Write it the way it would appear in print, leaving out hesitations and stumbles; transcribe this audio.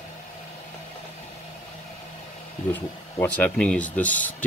Because what's happening is this